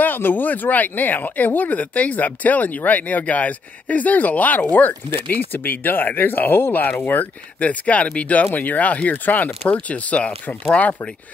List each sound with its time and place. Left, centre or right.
0.0 s speech: left
7.6 s speech: left